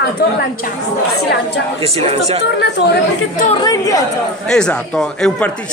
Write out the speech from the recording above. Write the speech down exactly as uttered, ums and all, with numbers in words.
Lanciato, che si lancia. Che si Questo lancia. Tornatore perché torna indietro. Esatto, è un participante.